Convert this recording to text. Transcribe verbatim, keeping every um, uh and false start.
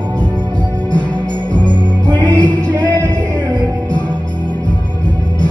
We can't hear it.